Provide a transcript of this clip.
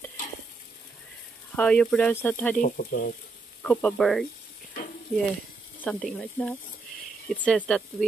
How you pronounce that, Hadi? Kopparberg. Kopparberg. Yeah, something like that. It says that we